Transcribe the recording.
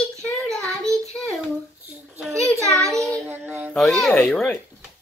Two, Daddy, two. Two, Daddy. Oh, yeah, you're right.